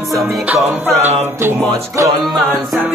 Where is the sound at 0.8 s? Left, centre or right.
Right.